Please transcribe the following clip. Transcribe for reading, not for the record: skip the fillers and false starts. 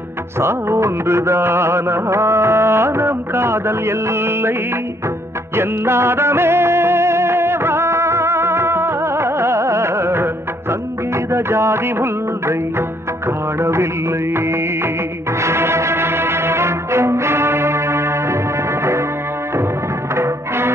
சாவொன்றுதானா நம் காதல் எல்லை. என்னாதமே வா, சங்கீத ஜாதி முல்லை காணவில்லை.